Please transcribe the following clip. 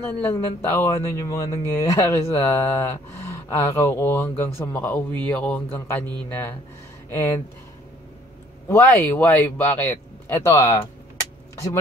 Lang ng tawanan yung mga nangyayari sa araw ko hanggang sa makauwi ako hanggang kanina. And why? Bakit? Eto ah. Simulan.